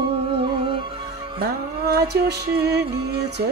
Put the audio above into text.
那就是你最。